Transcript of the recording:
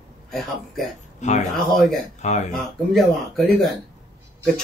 係合嘅，唔打開嘅。啊，咁即係話佢呢個人嘅。